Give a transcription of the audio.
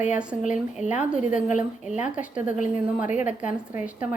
പ്രയാസങ്ങളിലും എല്ലാ ദുരിതങ്ങളും എല്ലാ കഷ്ടതകളിൽ നിന്നും മറികടക്കാൻ ശ്രേഷ്ഠമായ.